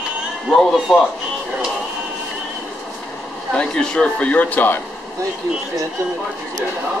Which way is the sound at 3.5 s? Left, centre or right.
Centre.